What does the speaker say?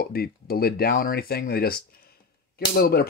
the lid down or anything. They just give a little bit of